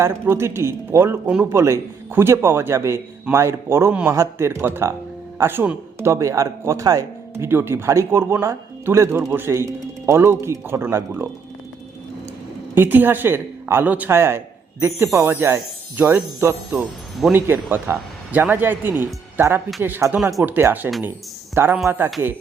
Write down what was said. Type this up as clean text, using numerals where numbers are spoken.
তার প্রতিটি পল অনুপলে খুঁজে পাওয়া যাবে মায়ের পরম মাহাত্ম্যের কথা। আসুন তবে আর কথায় ভিডিওটি ভারী করব না, তুলে ধরব সেই অলৌকিক ঘটনাগুলো। ইতিহাসের আলো ছায়ায় দেখতে পাওয়া যায় জয়দত্ত বণিকের কথা। জানা যায় তিনি তারাপীঠে সাধনা করতে আসেননি, তারা মা তাকে